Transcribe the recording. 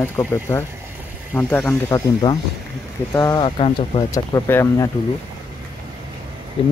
Cukup lebar. Nanti akan kita timbang. Kita akan coba cek ppm-nya dulu. Ini.